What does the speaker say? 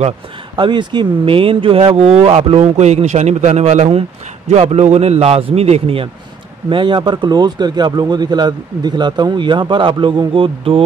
अभी इसकी मेन जो है वो आप लोगों को एक निशानी बताने वाला हूँ जो आप लोगों ने लाजमी देखनी है। मैं यहाँ पर क्लोज़ करके आप लोगों को दिखलाता हूँ। यहाँ पर आप लोगों को दो